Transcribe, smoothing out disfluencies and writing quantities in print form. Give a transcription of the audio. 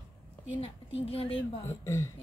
Dia nak tinggi dengan lebar.